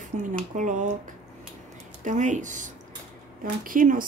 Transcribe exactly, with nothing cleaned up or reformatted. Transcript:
Perfume não coloca. Então, é isso. Então, aqui nós